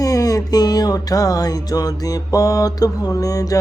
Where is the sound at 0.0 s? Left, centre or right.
Left.